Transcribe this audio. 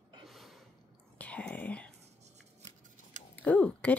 Okay. Ooh, good.